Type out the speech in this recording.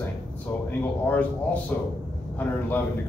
So angle R is also 111 degrees.